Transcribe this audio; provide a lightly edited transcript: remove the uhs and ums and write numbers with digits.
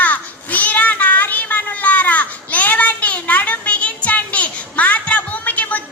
వీర నారీమణులారా, లేవండి, నడుం బిగించండి, మాతృభూమికి.